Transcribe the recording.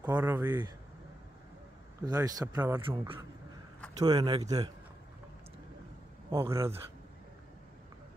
Korovi, zaista prava džungla. Tu je negde ograda.